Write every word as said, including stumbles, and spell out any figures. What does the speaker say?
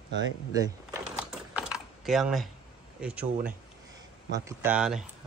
Đấy, đây. Keng này, Echo này, Makita này.